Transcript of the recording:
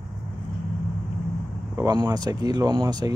Lo vamos a seguir, lo vamos a seguir.